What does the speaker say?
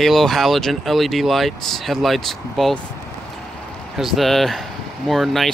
Halo halogen LED lights, headlights both. Has the more nice.